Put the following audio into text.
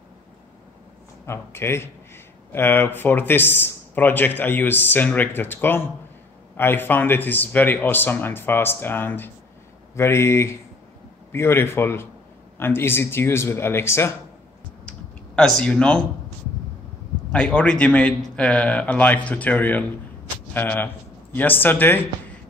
Okay, for this project I use Senrec.com. I found it is very awesome and fast and very beautiful and easy to use with Alexa. As you know, I already made a live tutorial yesterday.